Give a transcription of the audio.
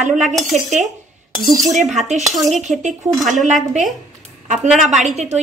ভালো লাগে খেতে, দুপুরে ভাতের সঙ্গে খেতে খুব ভালো লাগবে। আপনারা বাড়িতে তৈরি।